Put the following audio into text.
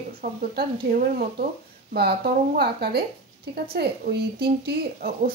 শব্দটা ঢেউয়ের মতো বা তরঙ্গ আকারে, ঠিক আছে, ওই তিনটি।